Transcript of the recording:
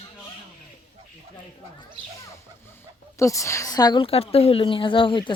তো ছাগল কাটতে হইলো, নিয়ে যাওয়া হইতেছে।